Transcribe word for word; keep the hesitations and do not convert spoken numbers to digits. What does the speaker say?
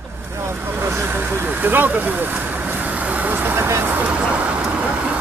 Тебе жалко животных? Просто такая инструкция.